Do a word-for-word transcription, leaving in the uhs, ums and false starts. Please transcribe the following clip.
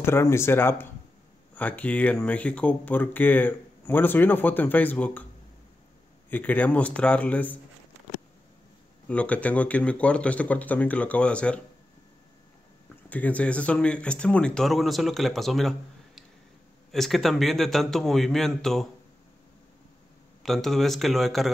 Mostrar mi setup aquí en México porque, bueno, subí una foto en Facebook y quería mostrarles lo que tengo aquí en mi cuarto. Este cuarto también que lo acabo de hacer. Fíjense, ese son mi, este monitor, güey, no sé lo que le pasó, mira. Es que también de tanto movimiento, tantas veces que lo he cargado.